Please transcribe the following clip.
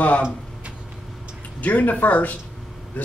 June the 1st, the